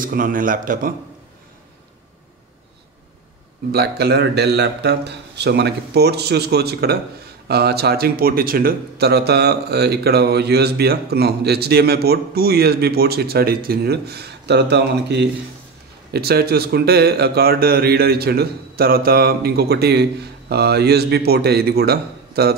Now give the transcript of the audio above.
తీసుకున్నాను నేను laptop, black colour Dell laptop. So మనకి పోర్ట్స్ చూసుకోవచ్చు, ఇక్కడ ఛార్జింగ్ పోర్ట్ ఇచ్చిండు. తర్వాత ఇక్కడ USB, no HDMI port, 2 USB ports ఇటు సైడ్ ఇచ్చిండు. తర్వాత మనకి ఇటు సైడ్ చూసుకుంటే కార్డ్ రీడర్ ఇచ్చిండు. తర్వాత ఇంకొకటి USB పోర్టే ఇది కూడా. తర్వాత.